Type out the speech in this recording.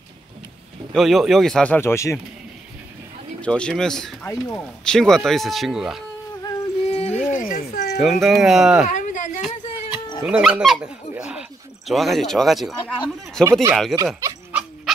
여기 살살 조심. 조심해서. 아유. 친구가 또 있어, 친구가. 예. 금동아. 할머니 안녕하세요. 금동아, 금동아, 금동아. 야, 좋아가지고, 좋아가지고. 서포팅이 알거든.